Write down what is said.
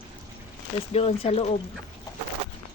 Tapos doon sa loob.